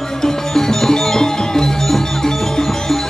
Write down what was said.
(no speech)